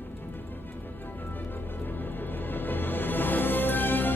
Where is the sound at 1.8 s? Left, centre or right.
Left.